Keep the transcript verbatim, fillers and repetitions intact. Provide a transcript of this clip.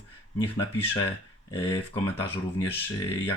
Niech napisze w komentarzu również, jak